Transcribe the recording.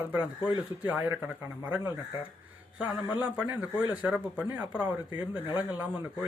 அப்புறம் அந்த கோயிலை சுற்றி ஆயிரக்கணக்கான மரங்கள் நட்டார். ஸோ அந்த மாதிரிலாம் பண்ணி அந்த கோயிலை சிறப்பு பண்ணி அப்புறம் அவருக்கு இருந்த நிலங்கள் இல்லாமல் அந்த கோயில்.